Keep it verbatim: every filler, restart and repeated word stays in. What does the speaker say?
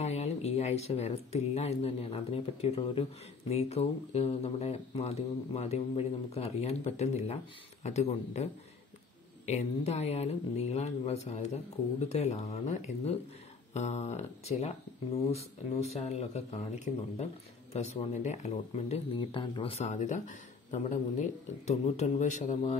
എന്തായാലും ഈ ആഴ്ച വരത്തില്ല എന്ന് തന്നെയാണ്. അതിനെ പറ്റിയിട്ടുള്ളൊരു നീക്കവും നമ്മുടെ മാധ്യമം മാധ്യമം വഴി നമുക്ക് അറിയാൻ പറ്റുന്നില്ല. അതുകൊണ്ട് എന്തായാലും നീളാനുള്ള സാധ്യത കൂടുതലാണ് എന്ന് ചില ന്യൂസ് ന്യൂസ് ചാനലൊക്കെ കാണിക്കുന്നുണ്ട്. പ്ലസ് വണ്ണിന്റെ അലോട്ട്മെൻറ്റ് നീട്ടാനുള്ള സാധ്യത നമ്മുടെ മുന്നിൽ തൊണ്ണൂറ്റൊൻപത് ശതമാനം.